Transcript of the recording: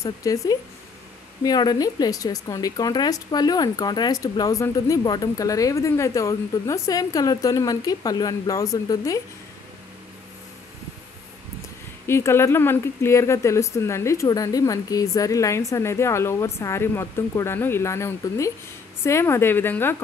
WhatsApp చేసి మీ ఆర్డర్ని place చేసుకోండి. కాంట్రాస్ట్ పళ్ళు and contrast blouse ఉంటుంది. బాటమ్ కలర్ ఏ విధంగా అయితే ఉంటుందో సేమ్ కలర్తోని మనకి పళ్ళు అండ్ బ్లౌజ్ ఉంటుంది. ఈ కలర్లో మనకి క్లియర్గా తెలుస్తుందండి. చూడండి, మనకి జరీ లైన్స్ అనేది ఆల్ ఓవర్ శారీ మొత్తం కూడాను ఇలానే ఉంటుంది. సేమ్ అదే విధంగా.